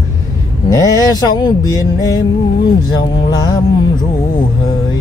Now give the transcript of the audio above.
Nghe sóng biển êm dòng lam ru hơi.